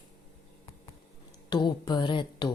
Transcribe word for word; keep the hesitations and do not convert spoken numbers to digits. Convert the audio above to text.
То перетоп.